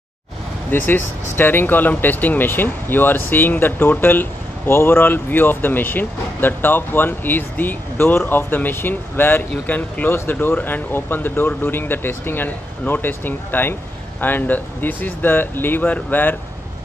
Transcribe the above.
This is stirring column testing machine. You are seeing the total overall view of the machine. The top one is the door of the machine where you can close the door and open the door during the testing and no testing time. And this is the lever where